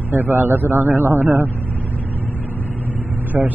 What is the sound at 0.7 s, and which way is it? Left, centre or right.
Speech, right.